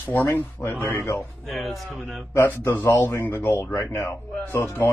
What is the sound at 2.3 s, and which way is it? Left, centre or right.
Speech, left.